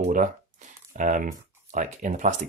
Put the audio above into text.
Order, like in the plastic.